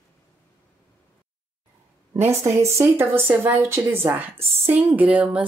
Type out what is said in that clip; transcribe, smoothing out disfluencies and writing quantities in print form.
Nesta receita você vai utilizar 100 gramas